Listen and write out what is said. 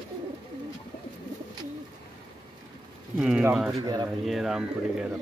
रामपुरी गहरा, ये रामपुरी गहरा।